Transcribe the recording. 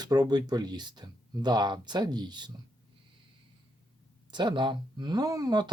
Спробують полізти. Да, це дійсно. Це да. Ну,